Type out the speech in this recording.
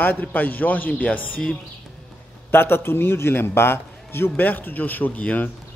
Padre Pai Jorge Imbiaci, Tata Tuninho de Lembá, Gilberto de Oxoguian,